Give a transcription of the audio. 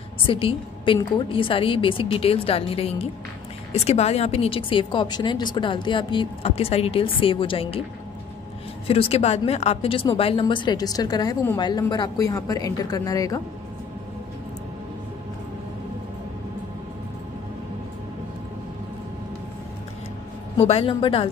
City, pin code, ये सारी basic details डालनी रहेंगी। इसके बाद यहाँ पे नीचे एक सेव का ऑप्शन है जिसको डालते ही आपकी सारी डिटेल्स सेव हो जाएंगी। फिर उसके बाद में आपने जिस मोबाइल नंबर से रजिस्टर करा है वो मोबाइल नंबर आपको यहाँ पर एंटर करना रहेगा। मोबाइल नंबर डालते